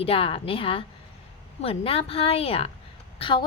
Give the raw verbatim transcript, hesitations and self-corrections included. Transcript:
ดาบนะคะ เหมือนหน้าไพ่อะเขา